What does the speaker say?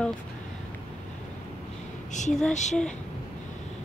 See that shit?